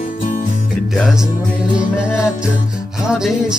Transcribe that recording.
It doesn't really matter how they